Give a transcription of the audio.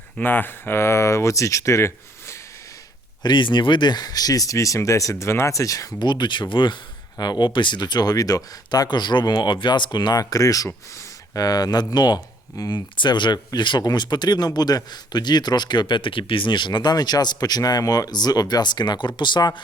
На оці 4 різні види 6, 8, 10, 12 будуть в описі до цього відео. Також робимо обв'язку на кришу. На дно це вже, якщо комусь потрібно буде, тоді трошки опять-таки пізніше. На даний час починаємо з обв'язки на корпуса.